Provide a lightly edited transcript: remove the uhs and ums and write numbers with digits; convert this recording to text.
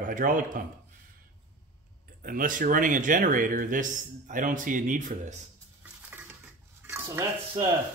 Hydraulic pump. Unless you're running a generator, I don't see a need for this. So that's